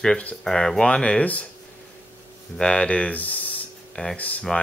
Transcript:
Script R1 is, that is x minus.